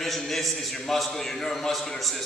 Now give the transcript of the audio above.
This is your neuromuscular system.